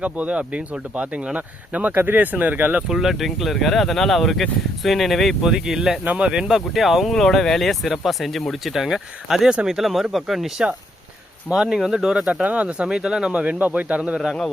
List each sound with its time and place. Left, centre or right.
0.0 s speech: right
2.9 s speech: centre
5.4 s speech: centre
6.1 s speech: right
6.5 s speech: centre
8.6 s speech: centre
11.8 s speech: centre
12.2 s speech: right
12.9 s speech: centre